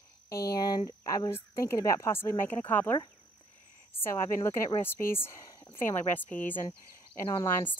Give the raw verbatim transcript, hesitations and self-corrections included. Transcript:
And I was thinking about possibly making a cobbler. So I've been looking at recipes, family recipes and, and online stuff.